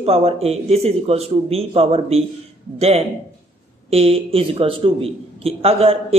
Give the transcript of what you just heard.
Power a this is equals to b power b, then a is equals to b। कि अगर